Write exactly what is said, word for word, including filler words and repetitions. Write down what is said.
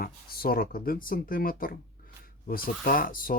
сорок один сантиметр, висота сорок.